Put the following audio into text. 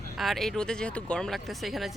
আর এই রোদে যেহেতু গরম লাগতেছে, এখানে।